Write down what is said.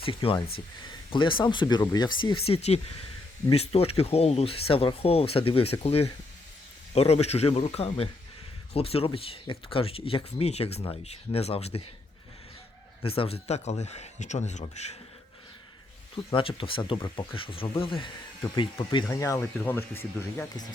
Всіх нюансів. Коли я сам собі робив, я всі ті місточки холоду, все враховував, все дивився. Коли робиш чужими руками, хлопці роблять, як то кажуть, як вміють, як знають. Не завжди. Не завжди так, але нічого не зробиш. Тут начебто все добре поки що зробили. Попідганяли, підгоночки всі дуже якісні.